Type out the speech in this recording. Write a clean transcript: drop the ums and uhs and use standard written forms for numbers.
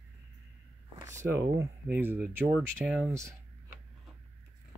So these are the Georgetowns.